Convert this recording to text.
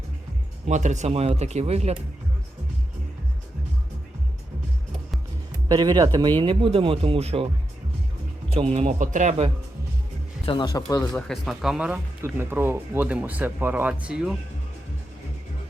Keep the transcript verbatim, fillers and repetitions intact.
Матриця має отакий вигляд. Перевіряти ми її не будемо, тому що в цьому нема потреби. Це наша пилозахисна камера. Тут ми проводимо сепарацію.